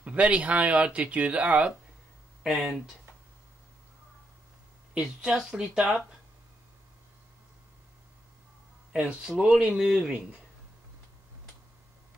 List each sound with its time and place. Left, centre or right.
0.0 s speech: right
2.4 s speech: centre
4.9 s speech: centre
8.9 s speech: centre